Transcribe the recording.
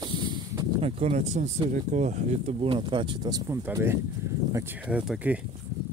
Nakonec jsem si řekl, že to budu natáčet aspoň tady, ať taky.